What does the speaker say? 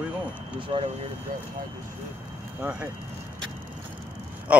Where you going? Just right over here to grab this shit. All right. Oh.